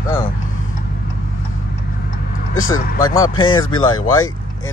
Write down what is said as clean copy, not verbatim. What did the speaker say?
This is like my pants be like white and